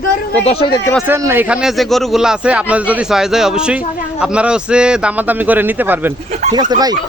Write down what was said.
তো দর্শক দেখতে পাচ্ছেন এখানে যে গরুগুলো আছে, আপনাদের যদি চয়েস হয় অবশ্যই আপনারা হচ্ছে দামাদামি করে নিতে পারবেন। ঠিক আছে ভাই।